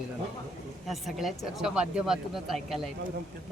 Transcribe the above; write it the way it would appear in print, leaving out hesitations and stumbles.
ह्या सगळ्या चर्चा माध्यमातूनच ऐकायला येतात.